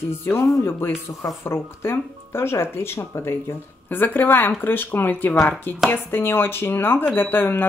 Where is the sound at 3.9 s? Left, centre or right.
Left.